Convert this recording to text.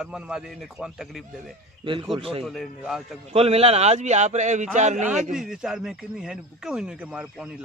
मन माजे इन्हें कौन तकलीफ देवे। बिल्कुल सही। आज तक कुल मिलान आज भी आप रे विचार नहीं है? आज भी विचार में कि नहीं है, क्यों इन्हें के मारे पानी।